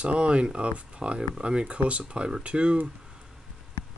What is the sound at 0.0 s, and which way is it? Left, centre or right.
Speech, right.